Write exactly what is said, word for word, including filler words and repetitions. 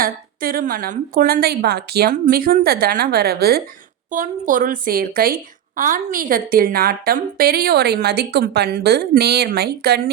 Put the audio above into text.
திருமணம், குழந்தை பாக்கியம், மிகுந்த தனவரவு, பொன் பொருள் சேர்க்கை, ஆன்மீகத்தில் நாட்டம், பெரியோரை மதிக்கும் பண்பு, நேர்மை, கண்ணியம்.